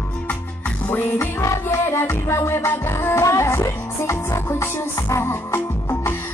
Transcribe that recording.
Bwebirwa byerabirwa we bagamba sijja kukyusa.